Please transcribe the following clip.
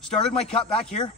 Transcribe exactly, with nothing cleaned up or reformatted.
Started my cut back here.